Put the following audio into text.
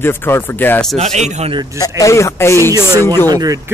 Gift card for gas. Not 800, just a single 100.